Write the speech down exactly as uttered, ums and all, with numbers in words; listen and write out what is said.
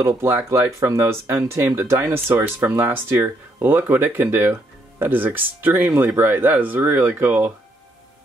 Little black light from those untamed dinosaurs from last year. Look what it can do. That is extremely bright. That is really cool.